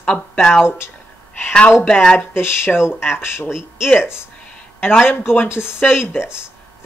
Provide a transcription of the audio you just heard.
About how bad this show actually is. And I am going to say this.